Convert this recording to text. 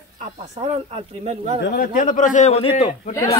A pasar al primer lugar. Yo no lo entiendo, pero se ve bonito.